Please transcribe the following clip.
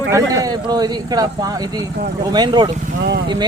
అంటే ఇప్పుడు ఇది ఇక్కడ ఇది మెయిన్ రోడ్. ఈ.